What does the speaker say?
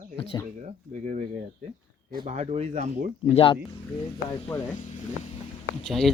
हे वेगळं वेगळे वेगळे आहेत ते. हे बहाडोळी जांभूळ. म्हणजे हे जायफळ आहे इकडे. अच्छा, हे.